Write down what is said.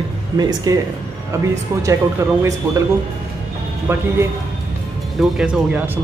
मैं इसके अभी इसको चेकआउट कर रहा हूँ इस होटल को। बाकी ये देखो कैसा हो गया यार।